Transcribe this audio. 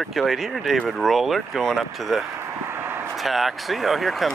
Circulate here, David Rollert going up to the taxi. Oh, here comes